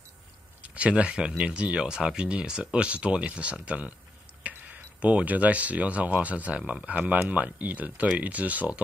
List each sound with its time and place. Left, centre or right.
0.6 s speech: right